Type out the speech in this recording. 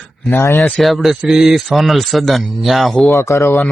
અને અહીંયા છે આપણે શ્રી સોનલ સદન, જ્યાં હોવા કરવાનું.